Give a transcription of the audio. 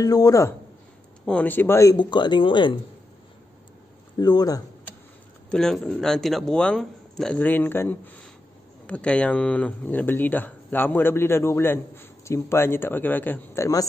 Low dah. Oh, nasib baik buka tengok kan. Low dah. Tu nanti nak buang, nak drain kan. Pakai yang tu, nak beli dah. Lama dah beli dah 2 bulan. Simpan je tak pakai-pakai. Tak ada masa.